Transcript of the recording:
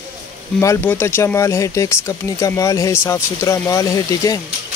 माल बहुत अच्छा माल है, टेक्स कंपनी का माल है, साफ़ सुथरा माल है, ठीक है।